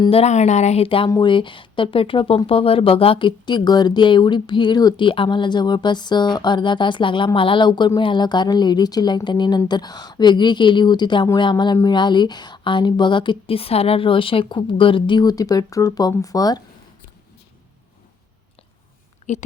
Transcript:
राहणार आहे त्यामुळे. तर पेट्रोल पंपावर बघा किती गर्दी आहे, एवढी भीड होती. आम्हाला जवळपास अर्धा तास लागला. मला लवकर मिळालं कारण लेडीजची लाईन त्यांनी नंतर वेगळी केली होती, त्यामुळे आम्हाला मिळाली. आणि बघा किती सारा रश आहे, खूप गर्दी होती पेट्रोल पंपवर. इथे.